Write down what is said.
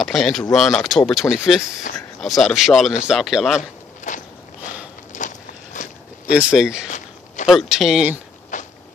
I plan to run October 25th outside of Charlotte in South Carolina. It's a 13.